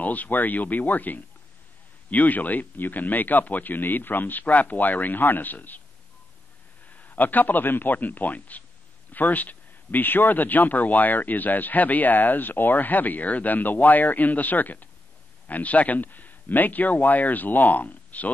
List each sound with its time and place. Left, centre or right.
0.0 s speech: left
7.0 s speech: left